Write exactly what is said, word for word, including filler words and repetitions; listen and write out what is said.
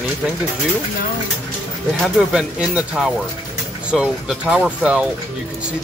Anything, did you? No. It had to have been in the tower. So the tower fell. You could see.